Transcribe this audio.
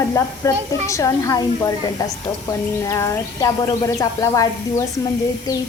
मधला प्रत्येक क्षण हा इम्पॉर्टंट असतो, पण त्याबरोबरच आपला वाढदिवस म्हणजे ते.